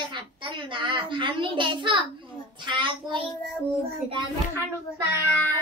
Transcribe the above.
갔단다. 밤이 돼서 자고 있고 그 다음에 하룻밤.